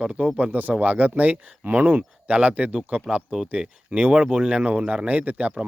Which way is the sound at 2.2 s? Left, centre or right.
Right.